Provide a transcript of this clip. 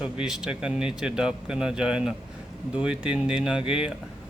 120 টাকার নিচে ডাব কেনা যায় না। 2-3 দিন আগে।